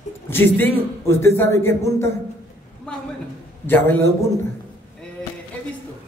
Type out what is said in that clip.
Chistín, ¿usted sabe qué es punta? Más o menos. ¿Ya ha bailado punta? He visto.